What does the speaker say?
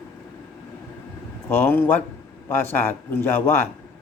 ของวัดปราสาทบุญญาวาส